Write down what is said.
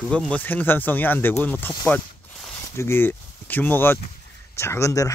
그건 뭐 생산성이 안 되고 뭐 텃밭 저기 규모가 작은 데는.